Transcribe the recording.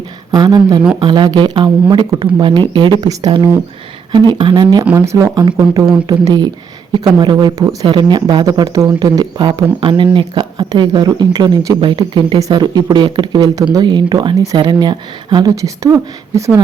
ఆనందను అలాగే ఆ ఉమ్మడి కుటుంబాన్ని ఏడిపిస్తాను అని అనన్య మనసులో అనుకుంటూ ఉంటుంది. ఇక మరోవైపు శరణ్య బాధపడుతూ ఉంటుంది. పాపం అనన్యక్క అత్తయ్య గారు ఇంట్లో నుంచి బయటకు గెంటేశారు, ఇప్పుడు ఎక్కడికి వెళ్తుందో ఏంటో అని శరణ్య ఆలోచిస్తూ విశ్వనాథ్.